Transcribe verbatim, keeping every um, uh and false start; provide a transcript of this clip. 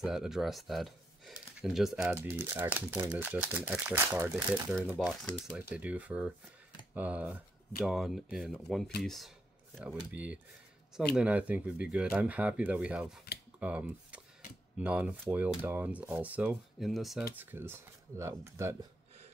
That, address that, and just add the action point as just an extra card to hit during the boxes like they do for uh, Dawn in One Piece. That would be something I think would be good. I'm happy that we have um, non-foil Dawns also in the sets, because that that